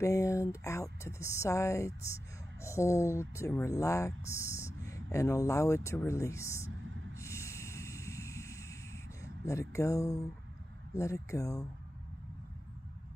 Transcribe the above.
band out to the sides. Hold and relax and allow it to release. Shh. Let it go. Let it go.